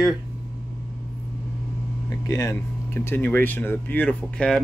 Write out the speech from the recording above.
Again, continuation of the beautiful cabinet.